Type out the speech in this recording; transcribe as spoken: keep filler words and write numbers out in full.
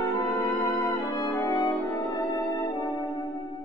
(no speech)